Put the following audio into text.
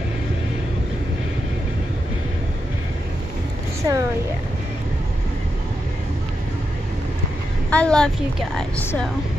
So yeah. I love you guys, so.